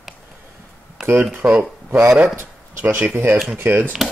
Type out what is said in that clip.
Good product, especially if you have some kids.